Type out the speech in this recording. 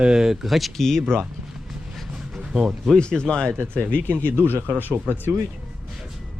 Гачки брати. От, ви всі знаєте це. Вікінги дуже хорошо працюють.